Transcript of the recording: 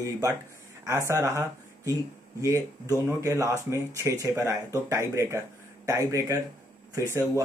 But ऐसा रहा कि ये दोनों के लास्ट में 6-6 पर आए, तो टाई ब्रेकर फिर से हुआ।